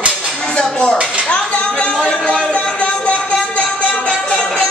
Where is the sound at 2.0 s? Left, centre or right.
Left.